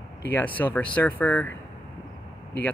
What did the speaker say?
You got Silver Surfer. You got